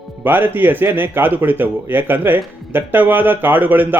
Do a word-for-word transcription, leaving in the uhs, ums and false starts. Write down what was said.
ಭಾರತೀಯ ಸೇನೆ ಕಾದು ಕುಳಿತವು. ಯಾಕಂದ್ರೆ ದಟ್ಟವಾದ ಕಾಡುಗಳಿಂದ.